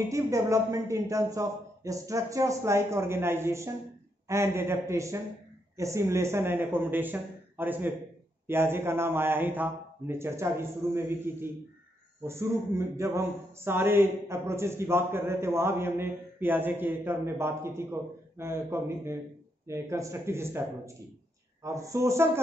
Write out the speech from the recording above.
Development in terms of structures like organization and adaptation, assimilation and accommodation. और इसमें पियाजे का नाम आया ही था, हमने चर्चा भी शुरू में भी की थी। वो शुरू में जब हम सारे अप्रोचेस की बात कर रहे थे वहाँ भी हमने पियाजे के टर्म में बात की थी कंस्ट्रक्टिविस्ट अप्रोच की। और सोशल।